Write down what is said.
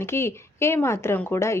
ఏమాత్రం కూడా.